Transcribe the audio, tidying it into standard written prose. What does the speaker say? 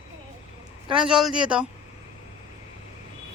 কেন জল দিয়ে দাও।